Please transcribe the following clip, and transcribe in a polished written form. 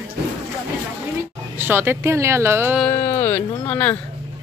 Sợ tết tiền liền lỡ nó nè.